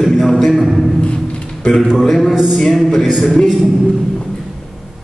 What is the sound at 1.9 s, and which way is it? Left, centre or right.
Speech, centre.